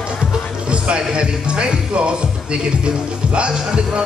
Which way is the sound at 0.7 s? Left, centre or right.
Right.